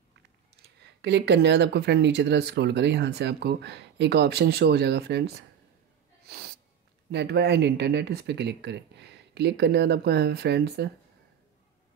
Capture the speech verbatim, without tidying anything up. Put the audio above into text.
Click करने के बाद आपको फ्रेंड नीचे तरफ स्क्रॉल करें, यहाँ से आपको एक ऑप्शन शो हो जाएगा friends, network and internet, इस पर क्लिक करें। क्लिक करने के बाद आपको यहाँ पे फ्रेंड्स।